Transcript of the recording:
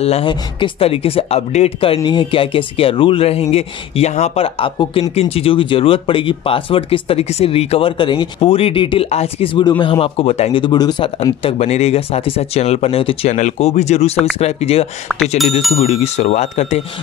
है, किस तरीके से अपडेट करनी है, क्या कैसे क्या रूल रहेंगे, यहाँ पर आपको किन किन चीज़ों की ज़रूरत पड़ेगी, पासवर्ड किस तरीके से रिकवर करेंगे, पूरी डिटेल आज की इस वीडियो में हम आपको बताएंगे। तो वीडियो के साथ अंत तक बने रहिएगा। साथ ही साथ चैनल पर नए हो तो चैनल को भी जरूर सब्सक्राइब कीजिएगा। तो चलिए दोस्तों वीडियो की शुरुआत करते हैं।